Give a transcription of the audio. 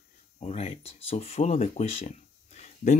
All right, so follow the question. Then